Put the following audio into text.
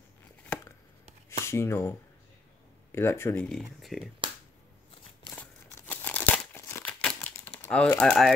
Shino. Electro Lily, okay. I